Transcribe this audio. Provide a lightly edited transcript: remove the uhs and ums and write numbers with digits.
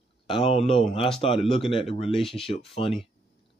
I don't know. I started looking at the relationship funny.